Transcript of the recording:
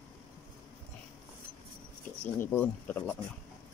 Kat sini pun kita akan lock dia.